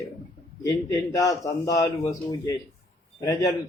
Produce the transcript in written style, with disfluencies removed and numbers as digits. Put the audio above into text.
ఇంటింటా చందాలు వసూలు చేసి ప్రజలు.